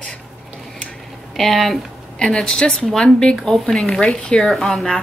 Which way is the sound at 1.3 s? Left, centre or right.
Centre.